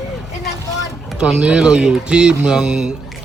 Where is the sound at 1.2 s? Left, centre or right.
Centre.